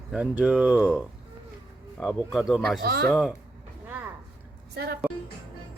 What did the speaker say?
현주, 아보카도 맛있어? Sarap.